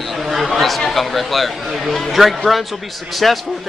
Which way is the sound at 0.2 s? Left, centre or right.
Centre.